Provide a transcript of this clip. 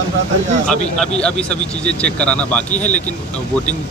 अभी सभी चीज़ें चेक कराना बाकी है, लेकिन वोटिंग।